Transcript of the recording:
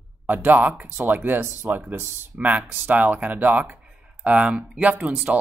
a dock, so like this Mac style kind of dock, you have to install